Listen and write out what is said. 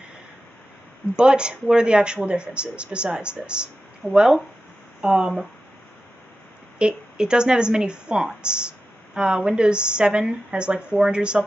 But what are the actual differences besides this? Well, it doesn't have as many fonts. Windows 7 has like 400 something.